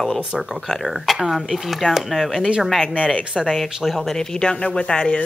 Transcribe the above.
A little circle cutter. If you don't know, and these are magnetic, so they actually hold it. If you don't know what that is,